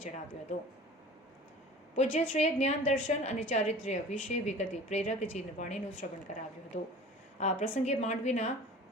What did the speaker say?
જણાવ્યું હતું. પૂજ્યશ્રીએ જ્ઞાન, દર્શન અને ચારિત્ર્ય વિશે વિગતે પ્રેરક જીનવાણીનું શ્રવણ કરાવ્યું હતું. આ પ્રસંગે માંડવીના